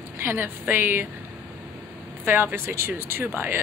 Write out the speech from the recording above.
And if they obviously choose to buy it.